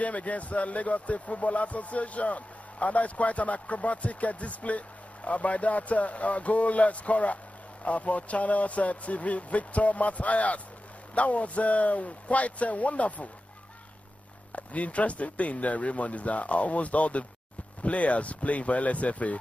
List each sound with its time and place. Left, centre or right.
0.0 s speech: left
14.5 s speech: left